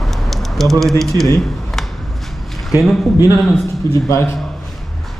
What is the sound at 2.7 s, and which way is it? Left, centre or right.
Speech, centre.